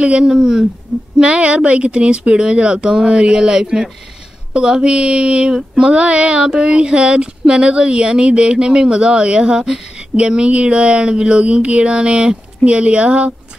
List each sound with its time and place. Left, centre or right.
0.0 s speech: right
0.3 s speech: centre
1.2 s speech: right